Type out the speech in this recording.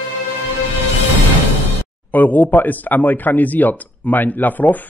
Europa ist amerikanisiert, meint Lawrow.